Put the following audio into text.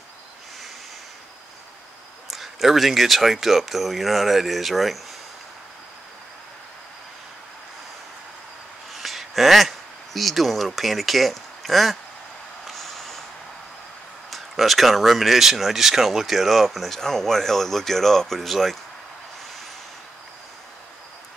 Everything gets hyped up, though. You know how that is, right? Huh? What you doing, little panda cat? Huh? I was kind of reminiscing. I just kind of looked that up, and I don't know why the hell I looked that up, but it was like,